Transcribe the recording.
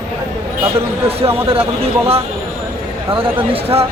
তাদের উদ্দেশ্যে আমাদের এতটুকুই বলা, তারা যাতে নিষ্ঠা।